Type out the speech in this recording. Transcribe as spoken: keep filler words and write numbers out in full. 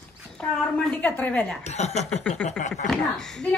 ടാർമണ്ടിക്ക് എത്ര വില? ഇതിന്.